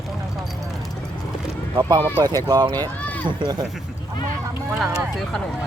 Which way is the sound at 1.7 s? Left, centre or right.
Right.